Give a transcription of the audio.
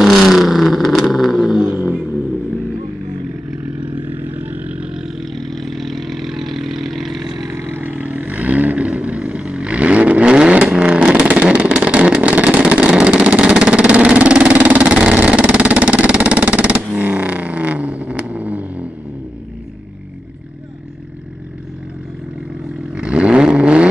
(no speech)